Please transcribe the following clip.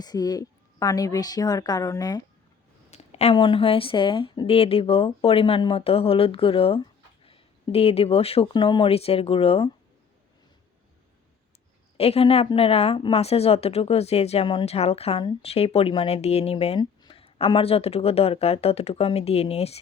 পানি বেশি হওয়ার কারণে এমন হয়েছে। দিয়ে দিব পরিমাণ মতো হলুদ গুঁড়ো, দিয়ে দিব শুকনো মরিচের গুঁড়ো। এখানে আপনারা মাছে যতটুকু যে যেমন ঝাল খান সেই পরিমাণে দিয়ে নেবেন। আমার যতটুকু দরকার ততটুকু আমি দিয়ে নিয়েছি।